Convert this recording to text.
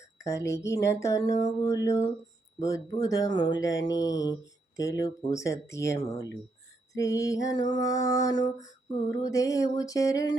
కలిగిన తనువులు బుద్బుదములని తెలుపు సత్యములు. శ్రీ హనుమాను గురుదేవు చరణ.